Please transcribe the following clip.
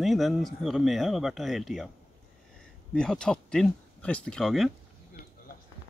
Den hører med her og har vært her hele tida. Vi har tatt inn prestekrage.